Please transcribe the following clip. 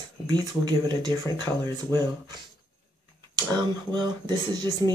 Beets will give it a different color as well. Well, this is just me.